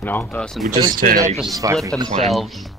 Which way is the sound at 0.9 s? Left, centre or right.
Right.